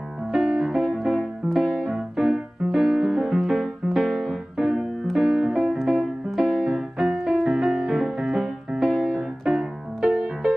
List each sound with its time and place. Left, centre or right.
0.3 s music: centre
0.7 s music: centre